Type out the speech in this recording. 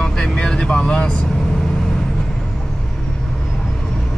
Não tem medo de balança.